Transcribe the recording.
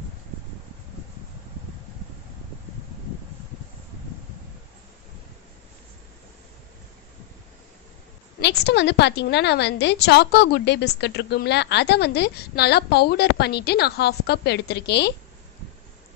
Next வந்து பார்த்திங்கன்னா நான் வந்து choco good day biscuit இருக்கும்ல, அதை வந்து நல்லா பவுடர் பண்ணிவிட்டு நான் ஹாஃப் கப் எடுத்திருக்கேன்.